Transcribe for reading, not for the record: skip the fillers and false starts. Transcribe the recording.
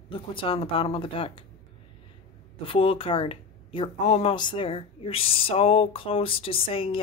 Look what's on the bottom of the deck. The Fool card. You're almost there. You're so close to saying